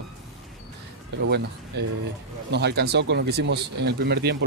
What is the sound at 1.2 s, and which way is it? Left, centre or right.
Speech, right.